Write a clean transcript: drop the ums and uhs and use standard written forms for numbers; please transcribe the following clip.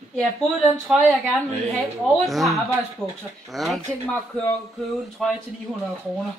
Ja, både den trøje, jeg gerne vil have, og et par arbejdsbukser. Jeg har ikke tænkt mig at købe en trøje til 900 kroner.